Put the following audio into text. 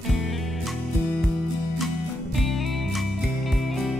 (no speech)